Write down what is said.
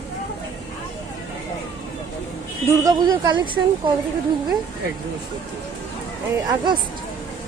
দুর্গাপুজোর কালেকশন কবে থেকে ঢুকবে? এই আগস্ট।